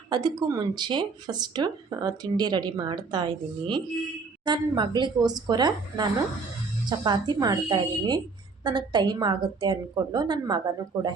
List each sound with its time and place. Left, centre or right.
0.1 s speech: centre